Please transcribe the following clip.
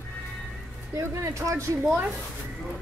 They were gonna charge you more?